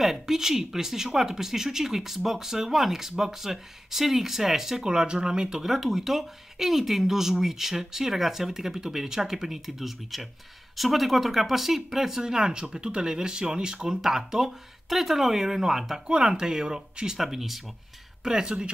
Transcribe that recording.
Per PC, PlayStation 4, PlayStation 5, Xbox One, Xbox Series XS con l'aggiornamento gratuito e Nintendo Switch. Sì ragazzi, avete capito bene, c'è anche per Nintendo Switch. Supporto 4K sì, prezzo di lancio per tutte le versioni scontato 39,90 euro, 40 euro, ci sta benissimo. Prezzo.